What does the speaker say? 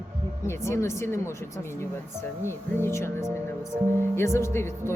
Ні, цінності не можуть змінюватися. Ні, нічого не змінилося. Я завжди відстоювала.